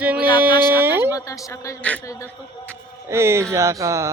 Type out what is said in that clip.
আকাশ, আকাশ বাতাস, আকাশ বাতাস দেখো। এই যে আকাশ।